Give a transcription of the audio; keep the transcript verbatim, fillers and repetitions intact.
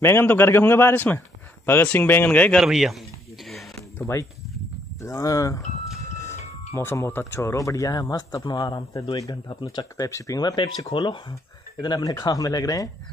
बैंगन तो घर के होंगे बारिश में। भगत सिंह बैंगन गए घर भैया। तो भाई आ, मौसम बहुत अच्छा हो रहा, बढ़िया है, मस्त। अपना आराम से दो एक घंटा अपना चक पेप्सी पियेंगे। भाई पेप्सी खोलो, इतने अपने काम में लग रहे हैं।